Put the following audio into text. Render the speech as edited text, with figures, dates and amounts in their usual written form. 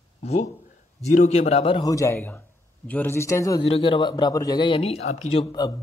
वो जीरो के बराबर हो जाएगा। जो रेजिस्टेंस है वो जीरो के बराबर हो जाएगा, यानी आपकी जो